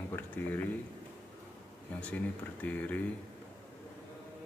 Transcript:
Berdiri, yang sini berdiri.